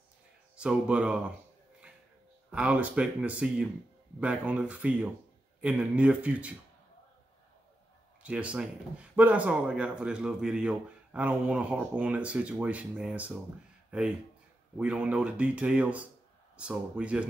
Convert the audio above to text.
So, but I'll expect to see you back on the field in the near future. Just saying. But that's all I got for this little video. I don't want to harp on that situation, man. So, hey, we don't know the details. So we just